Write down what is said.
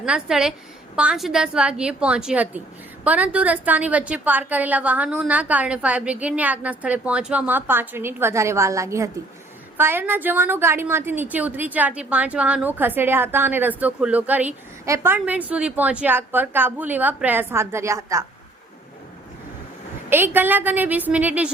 ઘટના સ્થળે 5:10 વાગ્યે પહોંચી હતી, પરંતુ રસ્તાની વચ્ચે પાર્ક કરેલા વાહનોના કારણે ફાયર બ્રિગેડને આગના સ્થળે પહોંચવામાં 5 મિનિટ વધારે વાર લાગી હતી. ફાયરના જવાનો ગાડીમાંથી નીચે ઉતરી ચારથી પાંચ વાહનો ખસેડ્યા હતા અને રસ્તો ખુલ્લો કરી એપાર્ટમેન્ટ સુધી પહોંચી આગ પર કાબુ લેવા પ્રયાસ હાથ ધર્યા હતા. 1 કલાક અને 20 મિનિટની.